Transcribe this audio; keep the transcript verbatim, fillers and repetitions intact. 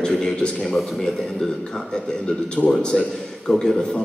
Engineer just came up to me at the end of the at the end of the tour and said, "Go get a thumb."